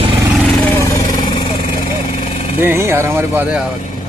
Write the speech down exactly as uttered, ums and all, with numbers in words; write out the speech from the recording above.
दे ही यार हमारे बाद है।